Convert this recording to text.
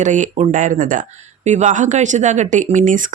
നിറയെ ഉണ്ടായിരുന്നത്. വിവാഹം കഴിച്ചതാകട്ടെ മിനി.